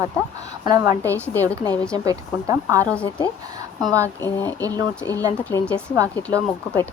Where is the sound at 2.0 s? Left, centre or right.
Centre.